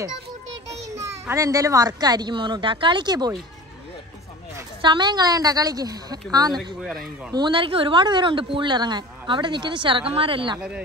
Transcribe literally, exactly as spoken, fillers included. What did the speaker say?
അതെന്തേലും വർക്കായിരിക്കും മോനൂട്ടാ. കളിക്ക് പോയി, സമയം കളയണ്ട, കളിക്ക്. ആ മൂന്നരക്ക് ഒരുപാട് പേരുണ്ട് പൂളിൽ ഇറങ്ങാൻ. അവിടെ നിൽക്കുന്ന ചെറുക്കന്മാരെല്ലാം.